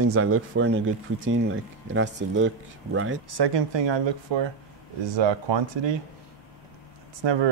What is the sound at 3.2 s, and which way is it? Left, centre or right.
Speech, right.